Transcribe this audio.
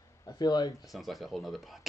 I feel like That sounds like a whole nother podcast.